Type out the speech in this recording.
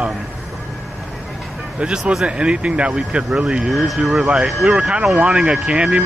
There just wasn't anything that we could really use. We were kind of wanting a candy